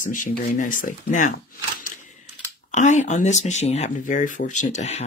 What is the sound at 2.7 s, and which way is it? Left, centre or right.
Speech, left.